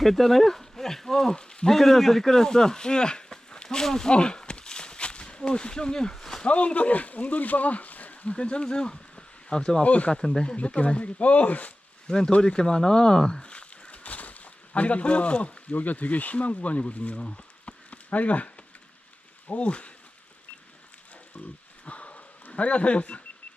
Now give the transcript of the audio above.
괜찮아요? 미끄러졌어, 미끄러졌어. 사고 났어. 십시 형님. 아, 엉덩이. 엉덩이 빵아. 괜찮으세요? 아, 좀 아플 것 같은데, 느낌에. 웬 돌이 이렇게 많아? 다리가 털렸어. 여기가 되게 심한 구간이거든요. 다리가. 어우. 다리가 털렸어.